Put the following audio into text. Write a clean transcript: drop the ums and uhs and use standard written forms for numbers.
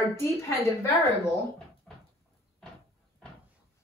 Our dependent variable.